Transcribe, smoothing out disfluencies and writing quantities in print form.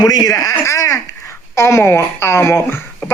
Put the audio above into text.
முடிங்கிற. ஆமாம் ஆமாம்.